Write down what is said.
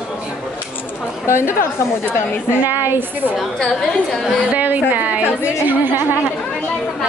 לא, אין דבר חמוד יותר מזה. Nice. Very nice.